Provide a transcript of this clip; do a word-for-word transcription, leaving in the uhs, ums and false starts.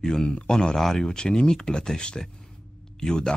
E un onorariu ce nimic plătește. Iuda.